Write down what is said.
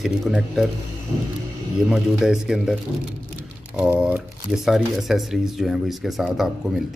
3 connector ये मौजूद है इसके अंदर, और ये सारी एसेसरीज़ जो हैं वो इसके साथ आपको मिलती।